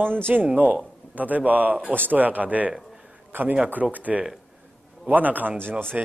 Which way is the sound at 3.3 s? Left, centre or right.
Right.